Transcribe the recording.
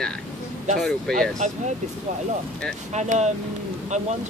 Nah, total BS. I've heard this quite a lot. And I'm wondering.